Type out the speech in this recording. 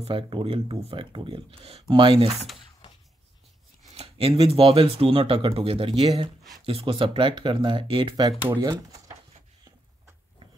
Factorial 2 factorial minus in which vowels do not occur together, ये है, इसको subtract करना है 8 फैक्टोरियल।